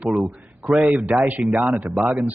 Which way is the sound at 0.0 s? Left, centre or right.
Centre.